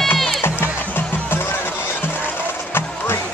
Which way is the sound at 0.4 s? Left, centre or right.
Left.